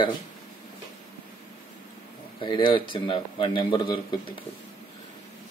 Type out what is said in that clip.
ఒక ఐడియా వచ్చిందా, వాడి నెంబర్ దొరుకుద్ది ఇప్పుడు.